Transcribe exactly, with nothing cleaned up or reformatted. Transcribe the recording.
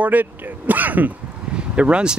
It, it runs.